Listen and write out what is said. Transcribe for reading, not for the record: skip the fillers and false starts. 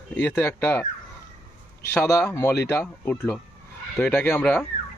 এতে একটা সাদা মলিটা উঠলো। তো এটাকে আমরা